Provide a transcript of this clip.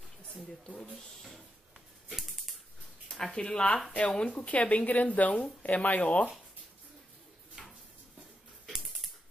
Deixa eu acender todos. Aquele lá é o único que é bem grandão, é maior.